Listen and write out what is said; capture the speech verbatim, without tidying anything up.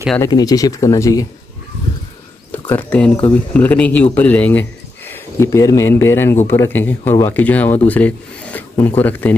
ख्याल है कि नीचे शिफ्ट करना चाहिए, तो करते हैं इनको भी, बल्कि नहीं, ये ऊपर ही रहेंगे। ये pair main pair है, इनको ऊपर रखेंगे और बाकी जो है वो दूसरे उनको रखते हैं।